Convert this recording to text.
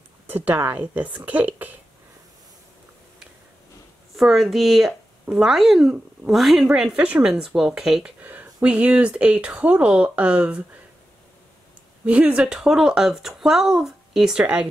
To dye this cake. For the Lion Brand Fisherman's Wool cake, we used a total of 12 Easter egg